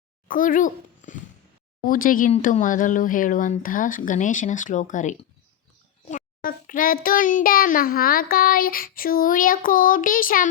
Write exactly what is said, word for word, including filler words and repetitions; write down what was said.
ಕುರು. ಪೂಜೆಗಿಂತ ಮೊದಲು ಹೇಳುವಂತಹ ಗಣೇಶನ ಶ್ಲೋಕ ರೀ. ವಕ್ರತುಂಡ ಮಹಾಕಾಯ ಸೂರ್ಯಕೋಟಿ.